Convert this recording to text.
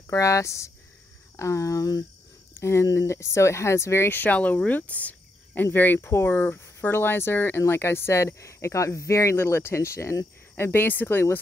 Grass. And so it has very shallow roots and very poor fertilizer. And like I said, it got very little attention. It basically was